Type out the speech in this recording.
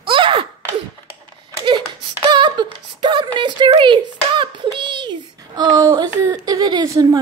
Ah! Stop! Stop, Mystery! Stop, please! Oh, if it isn't my